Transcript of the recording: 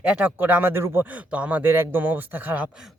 Attack করে আমাদের উপর। তো আমাদের একদম অবস্থা খারাপ।